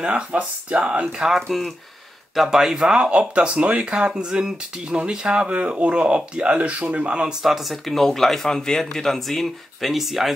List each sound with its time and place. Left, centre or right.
0.0 s speech: right
1.0 s speech: centre
7.4 s speech: centre